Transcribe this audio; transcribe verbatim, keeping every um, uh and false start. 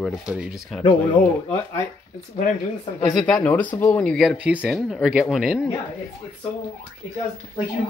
Where to put it? You just kind of No, no. I, I it's, when I'm doing this sometimes. Is it that noticeable when you get a piece in or get one in? Yeah, it's it's so it does like you know.